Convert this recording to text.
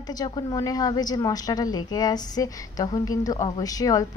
যখন মনে হবে যে মশলাটা লেগে আসছে, তখন কিন্তু অবশ্যই অল্প।